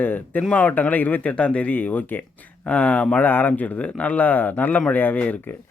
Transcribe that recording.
தென் மாவட்டங்களில் 28ஆம் தேதி ஓகே, மழை ஆரம்பிச்சிடுது. நல்ல மழையாகவே இருக்குது.